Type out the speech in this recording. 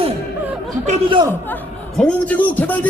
국가도장 공흥지구 개발비.